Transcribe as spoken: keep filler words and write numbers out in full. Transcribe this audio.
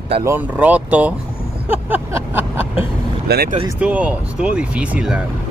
Talón roto. La neta sí estuvo, estuvo difícil la,